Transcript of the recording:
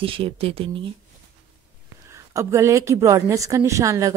Shape दे देनी है। अब गले की ब्रॉडनेस का निशान लगा।